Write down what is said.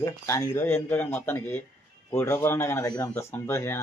కానీ ఈరోజు ఎందుకో కానీ మొత్తానికి ₹1 కోటి ఉన్నా కానీ నా దగ్గర అంత సంతోషమైన.